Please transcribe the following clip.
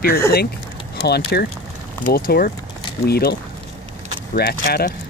Spirit Link, Haunter, Voltorb, Weedle, Rattata,